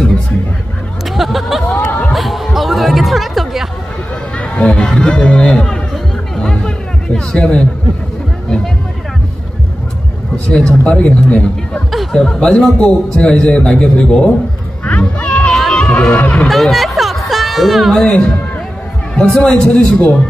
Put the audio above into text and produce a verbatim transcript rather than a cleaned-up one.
없습니다. 아, 오늘 왜 이렇게 철학적이야? 네, 그렇기 때문에 아, 그 시간을 네. 시간이 참 빠르긴 하네요. 자, 마지막 곡 제가 이제 남겨드리고 네, 가도록 할 텐데 떠날 수 없어요. 여러분 많이 박수 많이 쳐주시고.